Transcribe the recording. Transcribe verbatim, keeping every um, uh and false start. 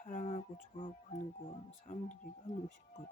사랑하고 좋아하고 하는 걸 사람들이 하는 것인 거죠.